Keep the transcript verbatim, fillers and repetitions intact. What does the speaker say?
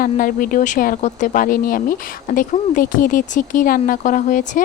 রান্নার video share করতে পারিনি আমি। দেখুন, দেখিয়ে দিচ্ছি কি রান্না করা হয়েছে।